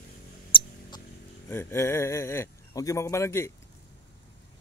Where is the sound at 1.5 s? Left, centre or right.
Centre.